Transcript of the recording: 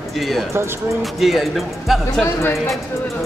Yeah. Touch screen? Yeah, not the touch screen. Like the little.